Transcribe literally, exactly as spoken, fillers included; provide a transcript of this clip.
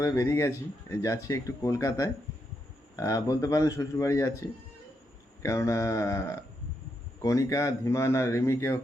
বেরিয়ে গেছি, যাচ্ছি একটু কলকাতায়, বলতে পারেন শ্বশুরবাড়ি যাচ্ছি, কেননা কণিকা, ধীমান আর রিমিকে।